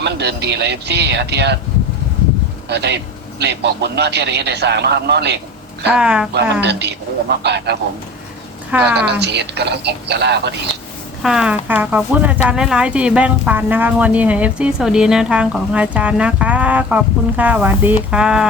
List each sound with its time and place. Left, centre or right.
0.0 s a man's voice: right
2.6 s a man's voice: right
5.9 s speech: centre
6.3 s a man's voice: right
9.0 s a man's voice: right
11.2 s speech: centre